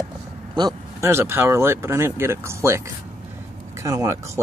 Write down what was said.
Well, there's a power light, but I didn't get a click. I kind of want to click.